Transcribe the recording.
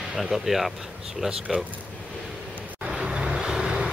And I got the app, so let's go.